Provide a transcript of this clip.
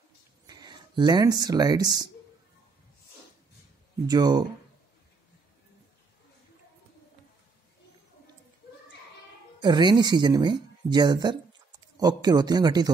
Landslides जो rainy season में ज़्यादातर ऑक्कर होती हैं, घटित।